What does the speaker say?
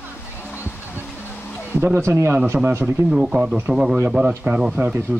Debreceni János a második induló, kardos lovagolja, Baracskáról felkészül.